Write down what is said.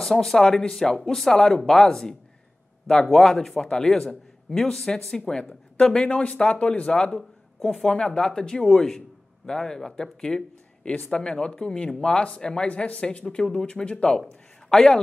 Ao salário inicial. O salário base da Guarda de Fortaleza, 1.150. Também não está atualizado conforme a data de hoje, né? Até porque esse está menor do que o mínimo, mas é mais recente do que o do último edital. Aí,